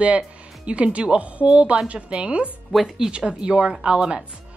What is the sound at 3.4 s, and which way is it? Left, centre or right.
Speech, right.